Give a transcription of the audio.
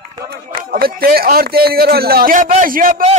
अबे और तेज करो अल्लाह। शाबाश शाबाश।